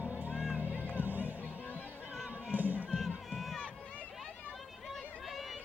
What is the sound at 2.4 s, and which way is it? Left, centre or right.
Crowd, right.